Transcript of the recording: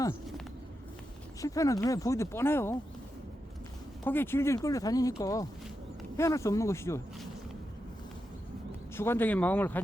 실패는 눈에 보이듯 뻔해요. 거기에 질질 끌려다니니까 헤어날 수 없는 것이죠. 주관적인 마음을 가지고.